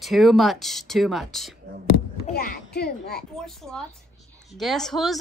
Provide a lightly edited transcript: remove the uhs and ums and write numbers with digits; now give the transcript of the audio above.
Too much, too much. Yeah, too much. Four slots. Guess who's